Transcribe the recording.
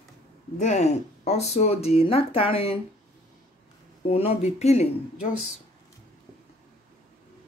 Then also the nectarine will not be peeling. Just.